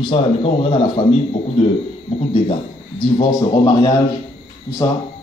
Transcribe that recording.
Tout ça, mais quand on regarde dans la famille, beaucoup de dégâts. Divorce, remariage, tout ça.